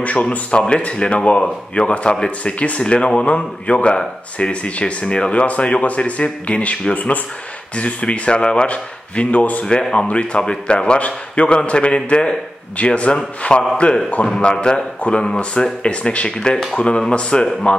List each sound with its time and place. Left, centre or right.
0.0 s a man's voice: left
9.7 s a man's voice: left
14.5 s a man's voice: left
16.3 s a man's voice: centre